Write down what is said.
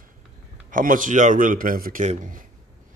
How much are y'all really paying for cable?